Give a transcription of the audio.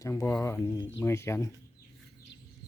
จั่งบ่เมื่อยแขน